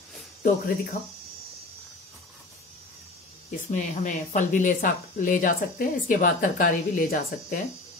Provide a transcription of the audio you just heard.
टोकरी दिखाओ। इसमें हमें फल भी ले जा सकते हैं, इसके बाद तरकारी भी ले जा सकते हैं।